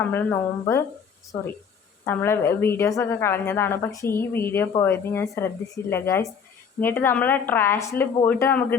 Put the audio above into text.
നമ്മൾ നോമ്പ്, സോറി, നമ്മൾ വീഡിയോസൊക്കെ കളഞ്ഞതാണ്. പക്ഷേ ഈ വീഡിയോ പോയത് ഞാൻ ശ്രദ്ധിച്ചില്ല ഗൈസ്. ഇങ്ങോട്ട് നമ്മളെ ട്രാഷിൽ പോയിട്ട് നമുക്ക്.